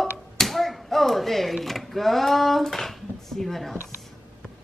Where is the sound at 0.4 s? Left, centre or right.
Centre.